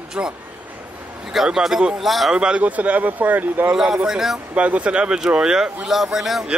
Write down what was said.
Drunk. You got me drunk on live? Are we about to go to the other party, dog? We live right now? We about to go to the other drawer, yeah? We live right now?